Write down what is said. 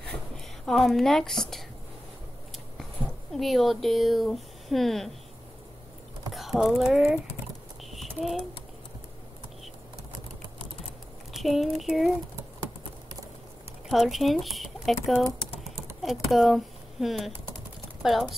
Next we will do color changer, color change, echo, echo, what else?